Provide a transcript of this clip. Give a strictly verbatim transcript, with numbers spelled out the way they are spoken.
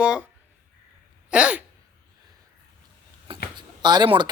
ഏ ആരെ മുടക്കി?